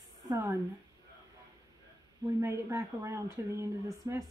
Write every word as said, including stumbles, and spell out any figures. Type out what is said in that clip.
Sun. We made it back around to the end of this message.